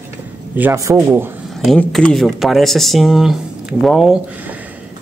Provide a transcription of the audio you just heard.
Já afogou. É incrível, parece assim, igual.